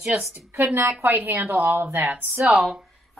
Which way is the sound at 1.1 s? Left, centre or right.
Right.